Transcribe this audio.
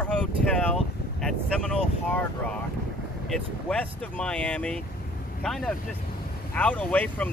Hotel at Seminole Hard Rock. It's west of Miami, kind of just out away from